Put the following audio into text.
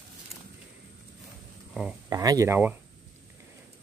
Ồ, đã gì đâu á.